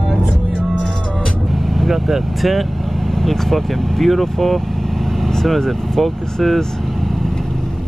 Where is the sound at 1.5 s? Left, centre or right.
Centre.